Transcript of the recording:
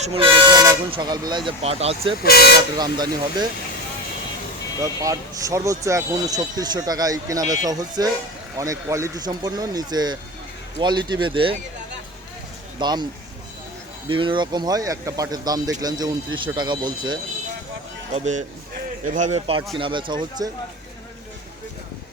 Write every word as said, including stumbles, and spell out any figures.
দেখলাম এখন সকালবেলায় যে পাট আছে, প্রচুর পাটের আমদানি হবে। তো পাট সর্বোচ্চ এখন ছত্রিশশো টাকায় কেনা বেচা হচ্ছে। অনেক কোয়ালিটি সম্পন্ন, নিচে কোয়ালিটি ভেদে দাম বিভিন্ন রকম হয়। একটা পাটের দাম দেখলেন যে উনত্রিশশো টাকা বলছে। তবে এভাবে পাট কেনা বেচা হচ্ছে।